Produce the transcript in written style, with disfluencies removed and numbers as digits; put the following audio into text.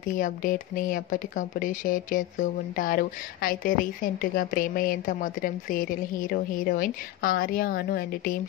అప్డేట్స్ని ఎప్పటికప్పుడు షేర్ చేస్తూ ఉంటారు. అయితే రీసెంట్గా Prema Entha Madhuram serial hero heroine Arya Anu and team.